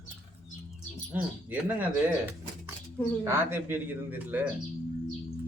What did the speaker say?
என்னங்க அது? காற்று எப்படி அடிக்கிறதுன்னு தெரியல.